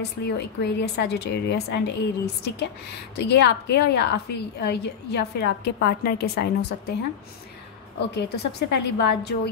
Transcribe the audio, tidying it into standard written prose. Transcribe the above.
Leo, Aquarius, Sagittarius and Aries, ठीक है। तो ये आपके और या फिर आपके पार्टनर के साइन हो सकते हैं। ओके, तो सबसे पहली बात जो